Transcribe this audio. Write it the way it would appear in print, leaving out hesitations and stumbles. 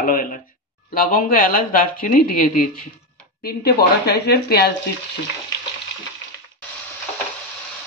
কালো এলাচ, লবঙ্গ, এলাচ, দারচিনি দিয়ে দিয়েছি। 3টে বড় সাইজের পেঁয়াজ দিচ্ছি।